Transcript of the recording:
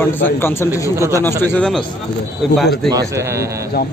Concentration কোথায় নষ্ট হয়েছে জানোস? ওই বাঁশ দিকে। হ্যাঁ।